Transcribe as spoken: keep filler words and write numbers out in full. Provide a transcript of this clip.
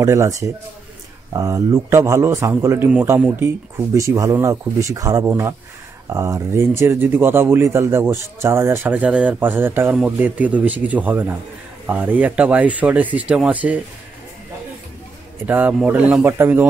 Model আছে। আর লুকটা ভালো, সাউন্ড কোয়ালিটি মোটামুটি, খুব বেশি ভালো না, খুব বেশি খারাপও না। আর রেঞ্জের যদি কথা বলি তাহলে দেখো চার হাজার, সাড়ে চার হাজার, পাঁচ হাজার টাকার মধ্যে, এর থেকে তো বেশি কিছু হবে না। আর এই একটা বাইশ ওয়াটের সিস্টেম আছে, এটা মডেল নাম্বারটা আমি তোমার।